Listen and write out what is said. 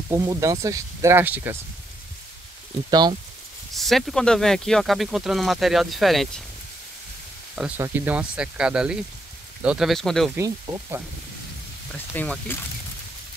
Por mudanças drásticas. Então, sempre quando eu venho aqui, eu acabo encontrando um material diferente. Olha só, aqui deu uma secada ali. Da outra vez quando eu vim, opa, parece que tem um aqui.